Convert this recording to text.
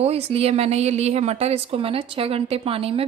इसलिए मैंने ये ली है मटर। इसको मैंने 6 घंटे पानी में।